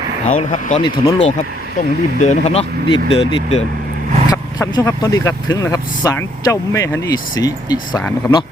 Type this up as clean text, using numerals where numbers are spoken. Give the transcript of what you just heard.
เอาละครับตอนนี้ถนนโล่งครับต้องรีบเดินนะครับเนาะรีบเดินรีบเดิน ครับท่านผู้ชมครับตอนนี้ก็ถึงแล้วครับศาลเจ้าแม่ฮันนี่ศรีอีสานนะครับเนาะ